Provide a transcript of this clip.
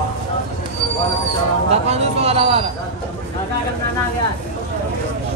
دا 500 والا والا.